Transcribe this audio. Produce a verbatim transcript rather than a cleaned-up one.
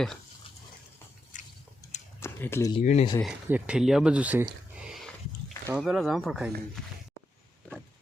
એક લીલી વીણી છે, એક ઠેલી આ બાજુ છે. તો પેલા જામફળ ખાઈ લઈએ.